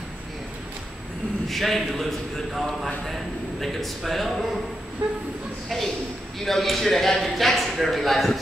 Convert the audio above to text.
Yeah. Shame to lose a good dog like that. They could spell. Hey, you know, you should have had your taxidermy license.